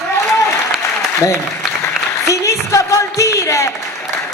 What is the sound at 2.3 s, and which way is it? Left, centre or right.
Speech, left.